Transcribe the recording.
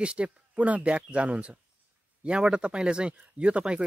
Step पुनः back जानुहुन्छ। यहाँबाट तपाईँले चाहिँ यो तपाईँको।